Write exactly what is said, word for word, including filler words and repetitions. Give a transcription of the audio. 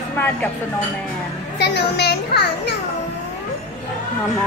สมาสกับ snowman Snowman ของหนู มามา